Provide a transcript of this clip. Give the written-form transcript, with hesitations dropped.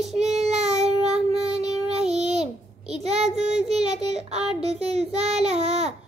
Bismillahirrahmanirrahim. Iza zulzilatil ardu zilzalaha.